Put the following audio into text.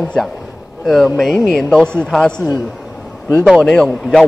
讲，每一年都是它是，不是都有那种比较。